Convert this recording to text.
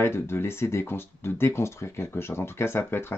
De laisser de déconstruire quelque chose. En tout cas, ça peut être